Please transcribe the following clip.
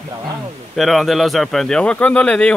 Pero donde lo sorprendió fue cuando le dijo.